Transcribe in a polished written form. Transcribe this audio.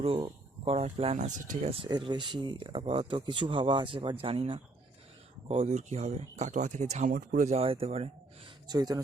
পুরো করার প্ল্যান আছে, ঠিক আছে। এর বেশি আপাতত কিছু ভাবা আছে, বাট জানি না কতদূর কী হবে। কাটোয়া থেকে ঝামটপুরে যাওয়া যেতে পারে। চৈতন্য।